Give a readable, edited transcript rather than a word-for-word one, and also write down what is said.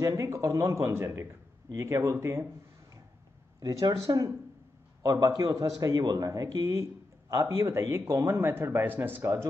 कॉन्जेनरिक और नॉन कॉन्जेनरिक ये क्या बोलती हैं? रिचर्डसन और बाकी ऑथर्स का ये बोलना है कि आप ये बताइए common method biasness का जो